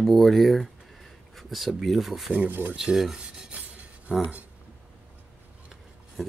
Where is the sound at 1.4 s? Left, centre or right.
Centre.